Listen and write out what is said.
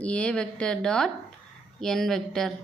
A vector dot n vector.